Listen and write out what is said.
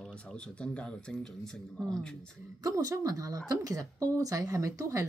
個手術，增加個精準性同埋安全性。咁我想問下啦，咁其實波仔係咪都係？